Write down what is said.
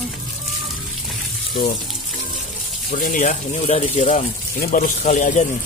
Tuh. Seperti ini ya, ini udah disiram. Ini baru sekali aja nih.